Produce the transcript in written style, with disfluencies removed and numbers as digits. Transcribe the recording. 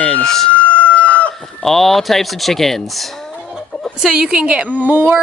All types of chickens. So you can get more